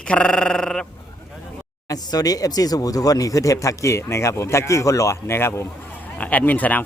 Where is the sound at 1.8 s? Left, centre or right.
Left.